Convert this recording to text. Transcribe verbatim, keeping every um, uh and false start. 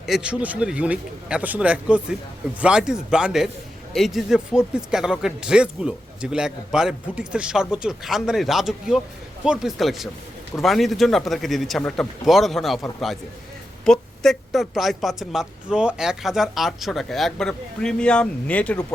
এই সুন্দর সুন্দর ইউনিক, এত সুন্দর এক্সক্লুসিভ ভ্যারাইটিস ব্র্যান্ডের এই যে যে ফোর পিস ক্যাটালগের ড্রেসগুলো, যেগুলো একবারে বুটিক্সের সর্বোচ্চ খানদানি রাজকীয় four piece collection, কোরবানি ঈদের জন্য আপনাদেরকে দিয়ে দিচ্ছি আমরা একটা বড় ধরনের অফার প্রাইসে। প্রত্যেকটার প্রাইস পাচ্ছেন মাত্র এক হাজার আটশো টাকা, একবারে প্রিমিয়াম নেটের উপর।